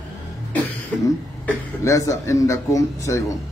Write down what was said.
Laysa indakum shay'un.